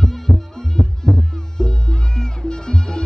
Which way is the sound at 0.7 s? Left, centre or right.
Left.